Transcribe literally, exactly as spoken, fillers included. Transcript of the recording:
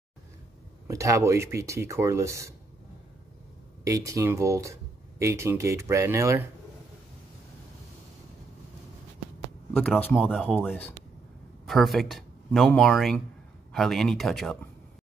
Metabo H P T cordless eighteen volt eighteen gauge brad nailer. Look at how small that hole is. Perfect, no marring, hardly any touch up.